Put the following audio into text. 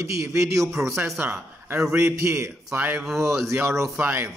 Video processor LVP505.